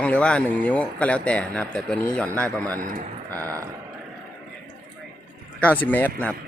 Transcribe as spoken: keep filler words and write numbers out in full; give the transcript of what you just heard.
หรือว่า หนึ่ง นิ้วก็แล้วแต่นะครับ แต่ตัวนี้หย่อนได้ประมาณอ่า เก้าสิบ เมตรนะครับ